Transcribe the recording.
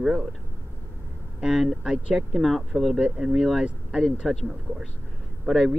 Road. And I checked him out for a little bit and realized I didn't touch him, of course. But I